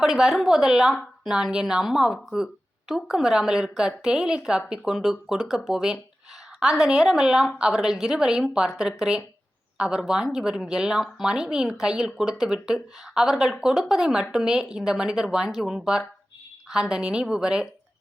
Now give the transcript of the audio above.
அப்படி வரும்போதெல்லாம் நான் என் அம்மாவுக்கு தூக்கம் வராமல் இருக்க தேயிலை காப்பி கொண்டு கொடுக்க போவேன். அந்த நேரமெல்லாம் அவர்கள் இருவரையும் பார்த்திருக்கிறேன். அவர் வாங்கி வரும் எல்லாம் மனைவியின் கையில் கொடுத்துவிட்டு அவர்கள் கொடுப்பதை மட்டுமே இந்த மனிதர் வாங்கி உண்பார். அந்த நினைவு வர.